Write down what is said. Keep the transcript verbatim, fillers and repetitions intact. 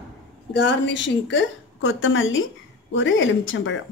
கார்னிஷிங்க்கு கொத்தமல்லி, ஒரு எலுமிச்சம்பழம்.